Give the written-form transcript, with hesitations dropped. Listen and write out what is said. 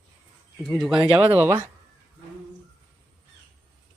তুমি দোকানে যাবা তো বাবা?